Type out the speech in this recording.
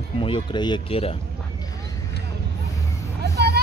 Como yo creía que era.